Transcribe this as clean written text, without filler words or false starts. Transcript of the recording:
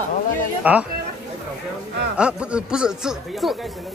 啊？啊，不是不是，这。